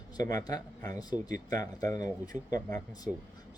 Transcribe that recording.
samādappaṃsu cittaṃ attano ujukamakaṃsu.